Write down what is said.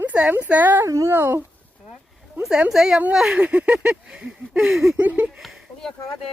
Mv zeiz, mv zeiz, muoz. Mv zeiz, mv zeiz yiem wuov.